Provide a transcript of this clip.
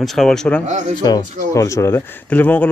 Chiqarib olishaveradimi? Ha, hisobini chiqarib olishaveradi. Telefon qilib.